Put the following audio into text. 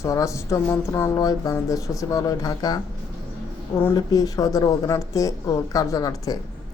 স্বরাষ্ট্র মন্ত্রণালয়, বাংলাদেশ সচিবালয়, ঢাকা। অনুলিপি সদর ও জ্ঞানার্থে ও কার্যকার্থে।